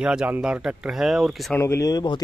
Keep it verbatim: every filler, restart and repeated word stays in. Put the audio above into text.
जानदार ट्रैक्टर है और किसानों के लिए भी बहुत ही।